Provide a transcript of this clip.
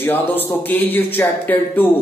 जी हाँ दोस्तों, KGF chapter 2।